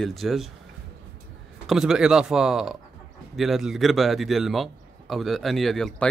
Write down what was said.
ديال الدجاج. قمت بالإضافة ديال هاد القربة هذه ديال الماء أو الانية ديال الطين.